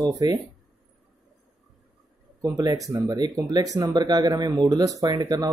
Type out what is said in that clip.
Of a complex number. एक complex number का अगर हमें मॉडुलस फाइंड करना हो।